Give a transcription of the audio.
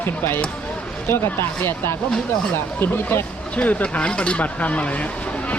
ขึ้นไปตัวกระตากแดดตากลมคือเก่าหั่นล่ะขึ้นอีแต๊ก ชื่อสถานปฏิบัติธรรมอะไรฮะ?